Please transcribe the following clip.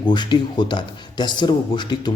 गोष्टी होतात त्या सर्व गोष्टी.